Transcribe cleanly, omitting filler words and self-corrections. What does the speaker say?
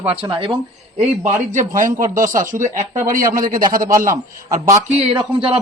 পারছে না। এবং এই বাড়ির যে ভয়ঙ্কর দশা, শুধু একটা বাড়ি আপনাদেরকে দেখাতে পারলাম, আর বাকি এরকম যারা।